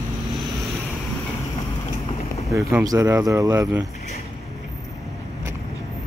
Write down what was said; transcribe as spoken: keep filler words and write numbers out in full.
Here comes that other eleven.